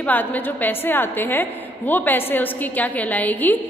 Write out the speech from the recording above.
बाद में जो पैसे आते हैं वो पैसे उसकी क्या कहलाएगी?